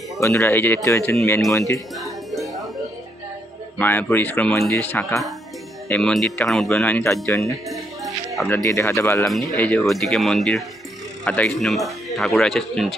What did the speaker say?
বন্ধুরা, এই যে দেখতে পাচ্ছেন মেন মন্দির, মায়াপুর ইস্কন মন্দির শাখা। এই মন্দিরটা এখন উদ্বোধন হয়নি, তার জন্য আপনাদেরকে দেখাতে পারলাম না। এই যে ওদিকে মন্দির, রাধাকৃষ্ণ ঠাকুর আছে।